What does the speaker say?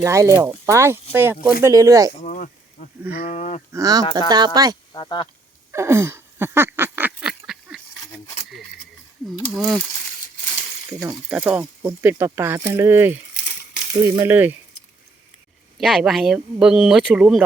หลายแล้ว ไป ไป กลนไปเรื่อยๆ มา มา มา เอา กะตาไป ตา ตา พี่น้อง ตาทอง ขนเป็นปลาๆ ไปเลย ลุยมาเลย ยายว่าให้เบิ่งหมดสุหลุมด